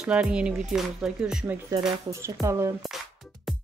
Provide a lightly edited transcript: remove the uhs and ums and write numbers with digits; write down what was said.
Yeni videomuzda görüşmek üzere. Hoşça kalın.